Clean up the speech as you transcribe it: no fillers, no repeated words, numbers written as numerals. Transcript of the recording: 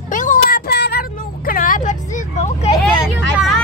Big ol' iPad. I don't know what kind of iPad this is, but okay. Hey, you guys.